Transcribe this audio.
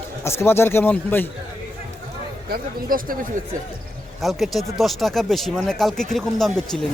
আজকে বাজার কেমন ভাই? কালকে তুমি 10টা বেশি বেচছি আজকে। কালকের চাইতে 10 টাকা বেশি, মানে কালকে কিরকম দাম বেচছিলেন?